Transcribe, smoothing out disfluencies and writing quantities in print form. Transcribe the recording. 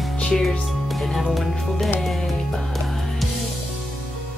Cheers and have a wonderful day. Bye.